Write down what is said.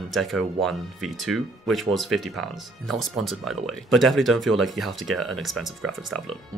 Deco 1 V2, which was £50. Not sponsored, by the way. But definitely don't feel like you have to get an expensive graphics tablet.